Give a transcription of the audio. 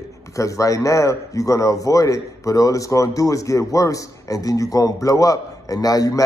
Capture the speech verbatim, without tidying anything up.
Because right now, you're gonna avoid it, but all it's gonna do is get worse, and then you're gonna blow up, and now you mad.